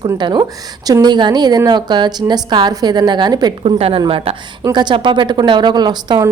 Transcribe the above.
చున్నీ కానీ ఏదైనా ఒక చిన్న స్కార్ఫ్ ఏదైనా కానీ పెట్టుకుంటాను అనమాట. ఇంకా చెప్పా పెట్టకుండా ఎవరో ఒకళ్ళు వస్తూ.